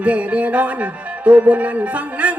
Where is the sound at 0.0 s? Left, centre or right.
Right.